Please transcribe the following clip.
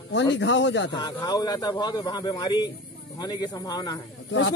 Only घाव हो जाता है। हाँ, घाव हो जाता है बहुत, वहाँ बीमारी होने की संभावना है। तो।